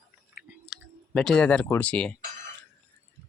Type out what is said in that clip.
બેઠી જા તાર ખુરશીએ.